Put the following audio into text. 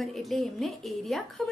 એટલે એમને એરિયા ખબર.